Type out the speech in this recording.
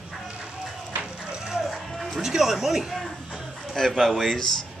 Where'd you get all that money? I have my ways.